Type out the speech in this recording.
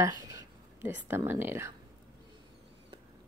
De esta manera.